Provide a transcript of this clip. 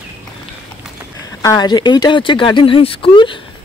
আর এইটা হচ্ছে garden high school.